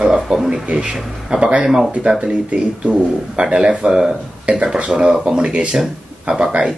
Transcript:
Of communication. Apakah yang mau kita teliti itu pada level interpersonal communication? Apakah